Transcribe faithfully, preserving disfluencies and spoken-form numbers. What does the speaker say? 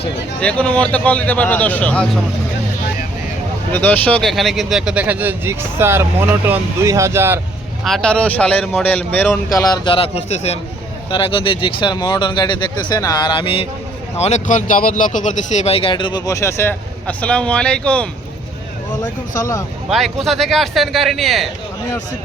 যে কোনো মুহূর্তে কল দিতে পারবে দর্শক। হ্যাঁ, সমস্যা নেই। প্রিয় দর্শক, এখানে কিন্তু একটা দেখা যাচ্ছে জিক্সার মনোটন, দুই হাজার আঠারো সালের model, maroon colour. যারা খুঁজতেছেন তারা কিন্তু এই জিক্সার মনোটন গাড়ি দেখতেছেন। আর আমি অনেকক্ষণ যাবৎ লক্ষ্য করতেছি এই ভাই গাড়িটার উপর বসে আছে। আসসালামু আলাইকুম। ওয়ালাইকুম সালাম। ভাই, কোথা থেকে আসছেন গাড়ি নিয়ে? আমি আসছি।